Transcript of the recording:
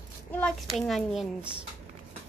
You like spring onions.